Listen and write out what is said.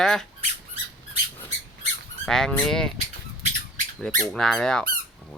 แปลงนี้ ไม่ได้ปลูกนานแล้วโอ้โห